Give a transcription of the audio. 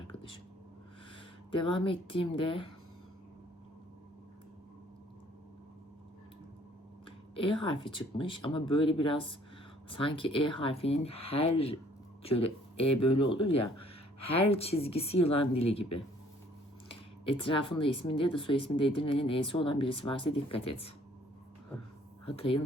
Arkadaşım. Devam ettiğimde E harfi çıkmış ama böyle biraz sanki E harfinin her şöyle E böyle olur ya, her çizgisi yılan dili gibi. Etrafında isminde ya da soy isminde Edirne'nin E'si olan birisi varsa dikkat et. Hatay'ın.